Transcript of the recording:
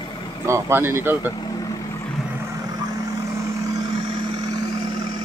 हाँ, पानी निकल।